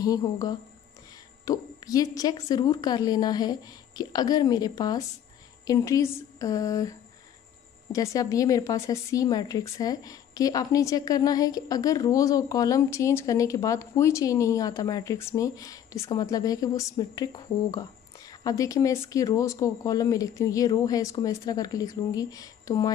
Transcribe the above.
होगा। तो ये चेक ज़रूर कर लेना है कि अगर मेरे पास एंट्रीज़, जैसे अब ये मेरे पास है सी मैट्रिक्स है, कि आपने चेक करना है कि अगर रोज़ और कॉलम चेंज करने के बाद कोई चेंज नहीं आता मैट्रिक्स में, तो इसका मतलब है कि वो सिमेट्रिक होगा। अब देखिए मैं इसकी रोज़ को कॉलम में लिखती हूँ, ये रो है, इसको मैं इस तरह करके लिख लूँगी तो।